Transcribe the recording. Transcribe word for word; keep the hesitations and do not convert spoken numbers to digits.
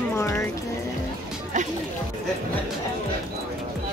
Market.